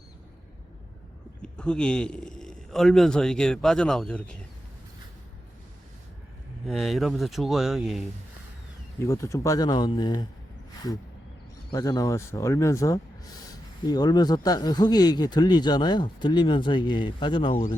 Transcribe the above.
흙이 얼면서 이게 빠져나오죠, 이렇게. 예, 이러면서 죽어요, 이게. 이것도 좀 빠져나왔네. 쭉 빠져나왔어. 얼면서 흙이 이렇게 들리잖아요. 들리면서 이게 빠져나오거든요.